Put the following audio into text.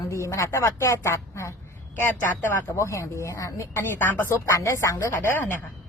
ดีไหมคะแต่ว่าแก้จัดนะคะแก้จัดแต่ว่าก็บ่แห้งดีอันนี้ตามประสบการณ์ได้สั่งเด้อค่ะเด้อเนี่ยค่ะ